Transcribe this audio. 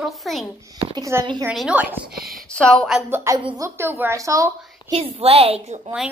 Thing because I didn't hear any noise. So I looked over. I saw his legs lying.